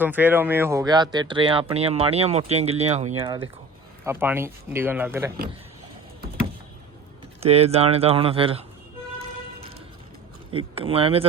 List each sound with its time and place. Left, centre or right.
0.0 s speech: centre
7.4 s speech: right
10.8 s speech: right